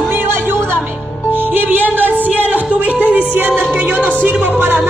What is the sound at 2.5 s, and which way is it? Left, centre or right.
Speech, right.